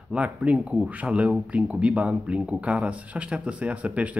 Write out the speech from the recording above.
Lac plin cu șalău, plin cu biban, plin cu caras și așteaptă să iasă pește.